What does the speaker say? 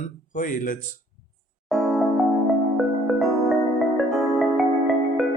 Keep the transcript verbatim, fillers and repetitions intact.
होईलच.